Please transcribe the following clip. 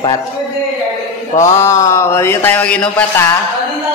Pat. Wow, dito tayo mag-inom, Pat, ha?